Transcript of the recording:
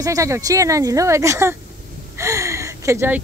Xyoo 75 no ntxim hlub koj.